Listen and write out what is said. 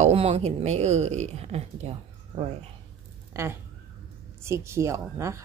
มองเห็นไหมเอ่ยอ่ะเดี๋ยวไว้ อ่ะ สีเขียวนะคะ